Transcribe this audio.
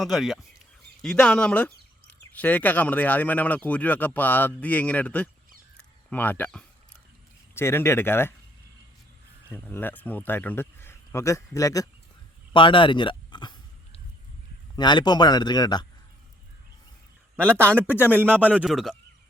കഴിയാം. ഇതാണ് നമ്മൾ ഷേക്കാക്കാൻ പോണത്. ആദ്യം തന്നെ നമ്മളെ കുരുവൊക്കെ പതിയെ ഇങ്ങനെ എടുത്ത് മാറ്റാം. ചിരണ്ടി എടുക്കാവേ. നല്ല സ്മൂത്തായിട്ടുണ്ട്. നമുക്ക് ഇതിലേക്ക് പഴം അരിഞ്ഞിടാം. ഞാലിപ്പം പഴമാണ് എടുത്തിരിക്കുന്നത് കേട്ടോ. നല്ല തണുപ്പിച്ച മിൽമാ പാൽ വെച്ച് കൊടുക്കാം.